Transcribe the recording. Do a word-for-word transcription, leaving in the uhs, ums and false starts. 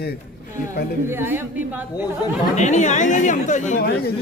ये पहले ये आए अपनी बात। नहीं नहीं आएंगे जी, हम तो जी।